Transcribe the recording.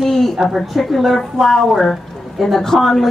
See a particular flower in the Conley.